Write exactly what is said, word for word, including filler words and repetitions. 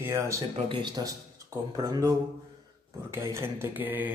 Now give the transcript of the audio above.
Sepa que estás comprando, porque hay gente que.